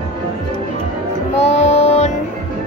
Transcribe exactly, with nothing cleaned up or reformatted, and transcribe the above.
Come on.